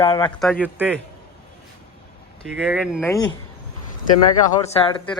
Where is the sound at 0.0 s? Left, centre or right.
Centre.